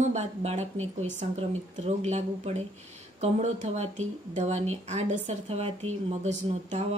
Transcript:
બાદ બાળકને કોઈ સંક્રમિત રોગ લાગુ પડે, કમળો થવાથી, દવાની આડઅસર થવાથી, મગજનો તાવ.